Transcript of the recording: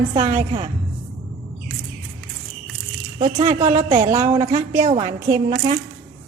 ทรายค่ะ รสชาติก็แล้วแต่เรานะคะ เปรี้ยวหวานเค็มนะคะ